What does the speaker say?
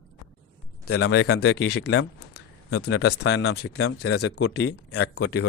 তাহলে আমরা এখান থেকে কী শিখলাম? নতুন একটা স্থানের নাম শিখলাম, সেটা হচ্ছে কোটি। 1 কোটি।